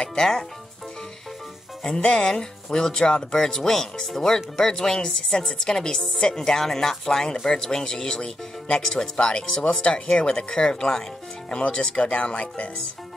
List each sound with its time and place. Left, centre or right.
0.1 s speech: centre
2.0 s speech: left
10.2 s speech: left
12.0 s speech: left